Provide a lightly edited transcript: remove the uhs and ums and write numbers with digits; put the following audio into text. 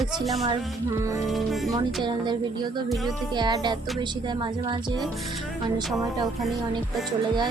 দেখছিলাম আর মনি চ্যানেলের ভিডিও। তো ভিডিও থেকে অ্যাড এত বেশি দেয় মাঝে মাঝে, মানে সময়টা ওখানেই অনেকটা চলে যায়।